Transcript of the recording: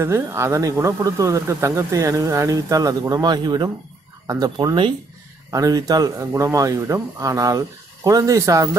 அதனை குணப்படுத்துவதற்கு தங்கத்தை அணிவித்தால் அது குணமாகிவிடும், அந்த பொண்ணை அணிவித்தால் குணமாகிவிடும். ஆனால் குழந்தை சார்ந்த